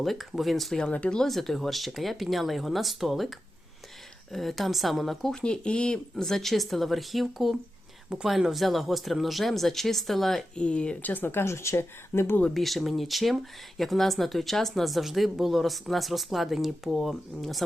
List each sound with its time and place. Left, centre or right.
0.0 s speech: centre
0.8 s speech: left
1.2 s speech: centre
5.3 s speech: centre
10.5 s speech: left
11.0 s speech: left
11.3 s speech: left
12.5 s speech: centre